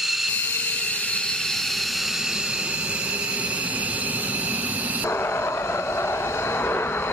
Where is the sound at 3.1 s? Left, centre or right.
Right.